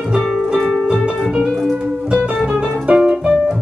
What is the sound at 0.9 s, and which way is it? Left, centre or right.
Music, centre.